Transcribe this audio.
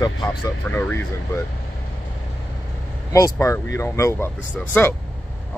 Stuff pops up for no reason, but most part we don't know about this stuff. So.